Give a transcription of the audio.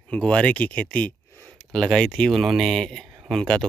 गुवारे की खेती लगाई थी। उन्होंने उनका तो।